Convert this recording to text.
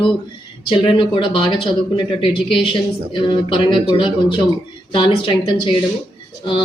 Children కూడా బాగా చదువుకునేటట్టు education పరంగా కూడా కొంచెం దాన్ని స్ట్రెంగ్తన్ చేయడము.